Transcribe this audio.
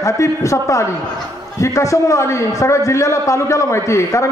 हाती सत्ता आली, ही कशामुळे आली सगळ्या जिल्ह्याला तालुक्याला माहिती आहे. कारण.